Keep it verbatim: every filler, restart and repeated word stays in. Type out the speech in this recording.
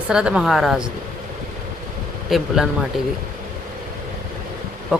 Dasharatha మహారాజుది temple అన్నమాట ఇది.